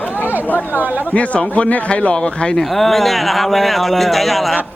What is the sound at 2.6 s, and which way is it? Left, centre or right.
Speech, centre.